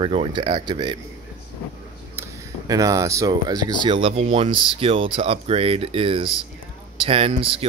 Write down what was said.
Going to activate. And so as you can see, a level 1 skill to upgrade is 10 skill.